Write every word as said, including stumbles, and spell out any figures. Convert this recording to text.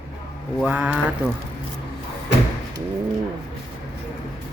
ว้าตัว โอ้.